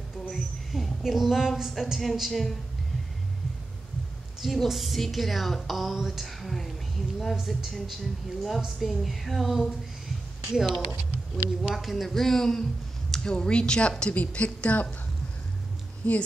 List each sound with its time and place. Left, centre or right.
0.3 s a sound: centre
1.6 s a woman's voice: centre
4.4 s a woman's voice: centre; by 14.9 s left
16.0 s speech: left